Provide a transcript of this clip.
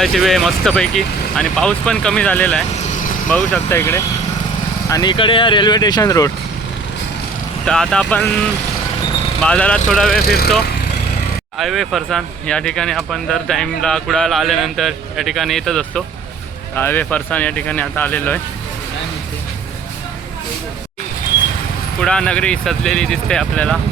वेळ मस्तपैकी आणि पाऊस पण कमी झालेला आहे, बघू शकता इकडे. आणि इकडे आहे railway station road. तर आता आपण बाजारात थोडा वेळ फिरतो. हायवे फरसान या ठिकाणी आपण दर टाईमला कुडाळला आल्यानंतर या ठिकाणी येतच असतो. हायवे फरसान या ठिकाणी आता आलेलो आहे. कुडाळ नगरी सजलेली दिसते आपल्याला.